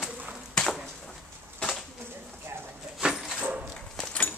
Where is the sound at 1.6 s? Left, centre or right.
Centre.